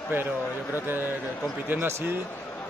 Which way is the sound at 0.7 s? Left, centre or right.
Right.